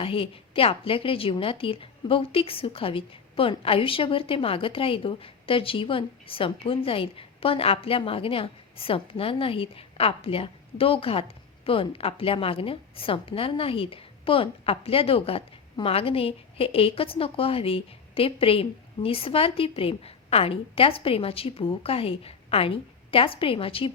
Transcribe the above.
आहे ते आपल्याकडे जीवनातील भौतिक सुख हवीत, पण आयुष्यभर ते मागत राहिलो तर जीवन संपून जाईल, पण आपल्या मागण्या संपणार नाहीत. आपल्या दोघात पण आपल्या मागण्या संपणार नाहीत, पण आपल्या दोघात मागणे हे एकच नको हवे, ते प्रेम, निस्वार्थी प्रेम. आणि त्याच प्रेमाची भूक आहे आणि त्याच प्रेमाची.